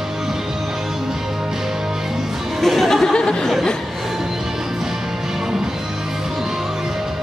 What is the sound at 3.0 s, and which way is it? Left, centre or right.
Speech, centre.